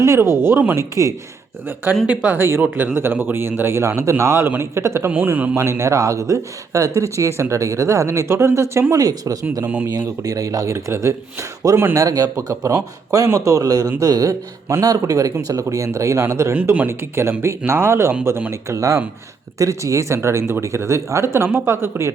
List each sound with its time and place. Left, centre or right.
0.0 s speech: right
0.8 s speech: right
1.6 s speech: right
5.1 s speech: right
8.9 s speech: right
11.9 s speech: right
16.6 s speech: right
18.7 s speech: right